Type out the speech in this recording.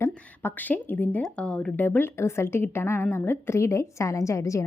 പക്ഷേ ഇതിന്റെ ഒരു ഡബിൾ റിസൾട്ട് കിട്ടാനാണ് നമ്മൾ 3 ഡേ ചാലഞ്ചായിട്ട് ചെയ്യുന്നത്.